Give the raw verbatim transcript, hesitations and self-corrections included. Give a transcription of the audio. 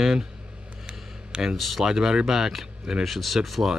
In and slide the battery back, and it should sit flush.